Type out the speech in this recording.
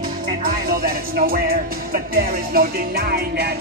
And I know that it's nowhere, but there is no denying that.